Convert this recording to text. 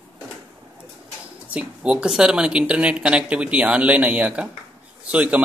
ఒక్కసారి మనకి internet connectivity online అయ్యాక సో ఇక.